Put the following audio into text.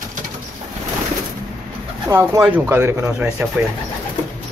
Acum niciun caz cred că nu o să mai stea pe el.